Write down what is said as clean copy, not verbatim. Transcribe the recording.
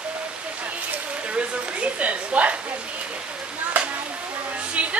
There is a reason. What? She